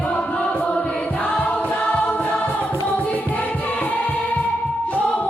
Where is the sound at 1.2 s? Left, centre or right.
Left.